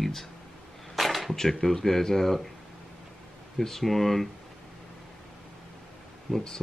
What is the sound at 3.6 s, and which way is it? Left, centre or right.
Speech, centre.